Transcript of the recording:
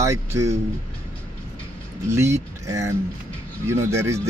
Like to lead, and you know there is.